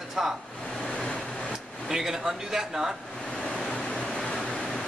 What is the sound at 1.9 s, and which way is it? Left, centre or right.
Speech, centre.